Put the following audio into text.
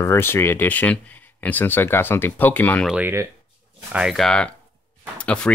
Anniversary Edition. And since I got something Pokemon related, I got a free